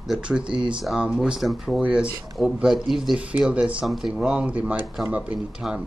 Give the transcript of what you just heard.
The truth is, most employers, but if they feel there's something wrong, they might come up anytime.